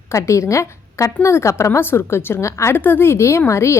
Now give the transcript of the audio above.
கட்டிடுங்க. கட்டினதுக்கு அப்புறமா சுருக்கு வச்சுருங்க. அடுத்தது இதே மாதிரி.